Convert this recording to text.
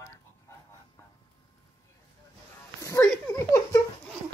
What the?